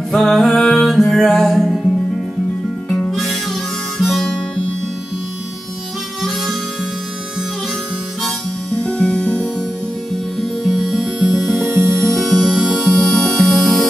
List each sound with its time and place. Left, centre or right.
0.1 s music: centre
2.9 s music: centre
4.0 s harmonica: centre
8.7 s music: centre
10.4 s music: centre
11.6 s music: right
12.1 s music: centre
12.4 s music: centre
12.7 s music: centre